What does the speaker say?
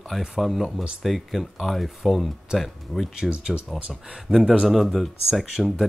If I'm not mistaken, iPhone 10, which is just awesome. Then there's another section that